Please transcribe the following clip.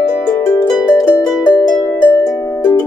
(no speech)